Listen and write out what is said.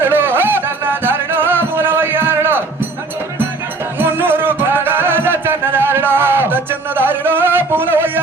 చన్నదారుడో పూలవయ్యారుడో 300 చిన్నదారుడో చిన్నదారిలో పూల.